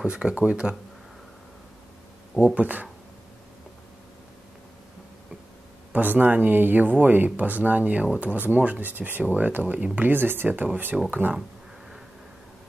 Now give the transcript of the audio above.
Хоть какой-то опыт познания Его и познания вот возможности всего этого и близости этого всего к нам.